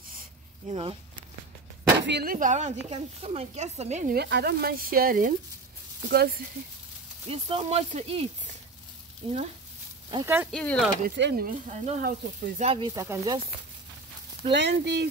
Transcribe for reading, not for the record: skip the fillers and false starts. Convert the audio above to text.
You know, if you live around, you can come and get some. Anyway, I don't mind sharing because it's so much to eat. You know, I can't eat it all, but anyway, I know how to preserve it. I can just blend it.